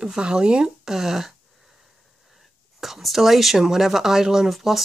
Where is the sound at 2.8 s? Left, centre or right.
Centre.